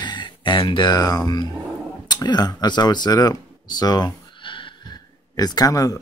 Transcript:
And yeah, that's how it's set up. So it's kind of